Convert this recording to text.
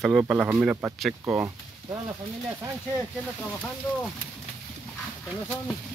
Saludo para la familia Pacheco. Toda la familia Sánchez que anda trabajando, que no son.